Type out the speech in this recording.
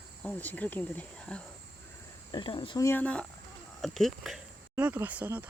어우, 징그럽게 힘드네. 아우. 일단 송이 하나 득. 하나 더 봤어, 하나 더.